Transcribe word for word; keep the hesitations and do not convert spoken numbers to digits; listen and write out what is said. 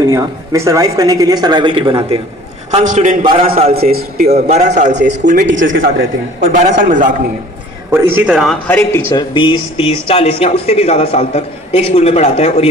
दुनिया में सर्वाइव करने के लिए सर्वाइवल किट बनाते हैं। हम स्टूडेंट बारह साल से बारह साल से स्कूल में टीचर्स के साथ रहते हैं और बारह साल मजाक नहीं है। और इसी तरह हर एक टीचर बीस, तीस, चालीस या उससे भी ज़्यादा साल तक एक स्कूल में पढ़ाता है और ये।